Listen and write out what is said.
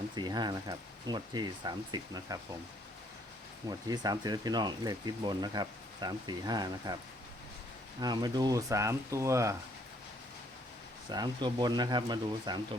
345นะครับ งวดที่30นะครับผม งวดที่30พี่น้องเลขติดบนนะครับ345นะครับ มาดู3ตัว3ตัวบนนะครับ มาดู3ตัว